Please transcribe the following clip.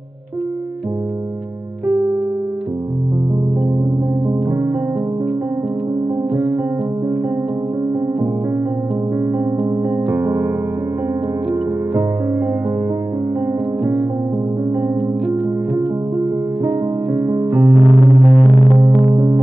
(no speech)